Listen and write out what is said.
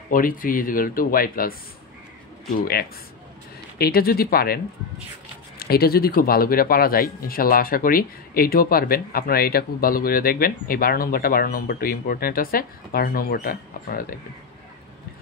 OD 3 is equal to y plus 2x। এইটা যদি পারেন, এটা যদি খুব ভালো করে পারা যায় ইনশাল্লাহ আশা করি এইটাও পারবেন আপনারা। এটা খুব ভালো করে দেখবেন, এই 12 নম্বরটা, 12 নম্বরটা ইম্পর্টেন্ট আছে, 12 নম্বরটা আপনারা দেখবেন।